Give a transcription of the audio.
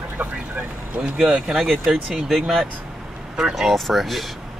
What's good? Can I get 13 Big Macs? 13. All fresh. Yeah.